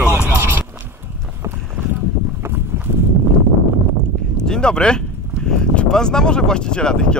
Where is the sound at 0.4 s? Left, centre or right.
Right.